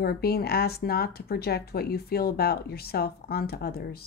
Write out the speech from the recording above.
You are being asked not to project what you feel about yourself onto others.